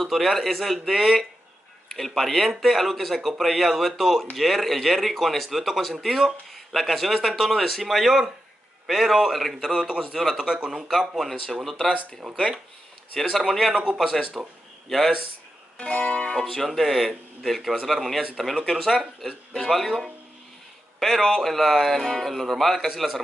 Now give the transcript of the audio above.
Tutorial es el de El Pariente, algo que se acopla ahí a dueto el Jerry con este dueto con sentido. La canción está en tono de Si mayor, pero el requintero dueto con sentido la toca con un capo en el segundo traste, ¿ok? Si eres armonía no ocupas esto, ya es opción del que va a hacer la armonía. Si también lo quiere usar, es válido, pero en lo normal casi las armonías.